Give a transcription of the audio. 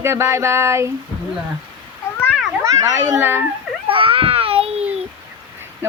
Bye bye. Bye ಉಲ್ಲ.